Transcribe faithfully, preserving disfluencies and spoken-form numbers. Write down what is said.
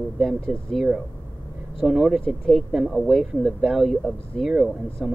Them to zero. So in order to take them away from the value of zero in someone